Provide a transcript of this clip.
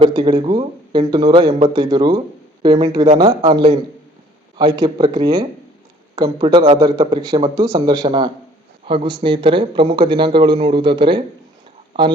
ಅಭ್ಯರ್ಥಿಗಳಿಗೂ 885 ರು. ಪೇಮೆಂಟ್ ವಿಧಾನ ಆನ್ಲೈನ್. ಆಯ್ಕೆ ಪ್ರಕ್ರಿಯೆ ಕಂಪ್ಯೂಟರ್ ಆಧಾರಿತ ಪರೀಕ್ಷೆ ಮತ್ತು ಸಂದರ್ಶನ. ಹಾಗೂ ಸ್ನೇಹಿತರೆ, ಪ್ರಮುಖ ದಿನಾಂಕಗಳು ನೋಡುವುದಾದರೆ.